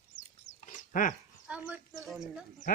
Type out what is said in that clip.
हाँ।